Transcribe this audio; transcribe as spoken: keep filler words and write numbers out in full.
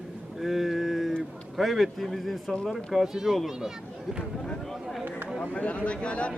E, kaybettiğimiz insanların katili olurlar.